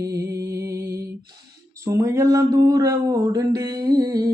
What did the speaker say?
சுமையெல்லாம் தூர ஓடுண்டி.